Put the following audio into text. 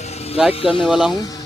Ride करने वाला हूँ।